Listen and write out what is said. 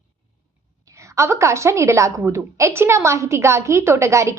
ಅವಕಾಶ ನೀಡಲಾಗುವುದು. ಹೆಚ್ಚಿನ ಮಾಹಿತಿಗಾಗಿ ತೋಟಗಾರಿಕೆ.